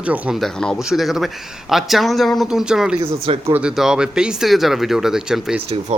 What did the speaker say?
যখন দেখানো অবশ্যই দেখাতে হবে। আর চ্যানেল যারা নতুন, চ্যানেলটিকে সাবস্ক্রাইব করে দিতে হবে। পেজ থেকে যারা ভিডিওটা দেখছেন, পেজটিকে ফলো।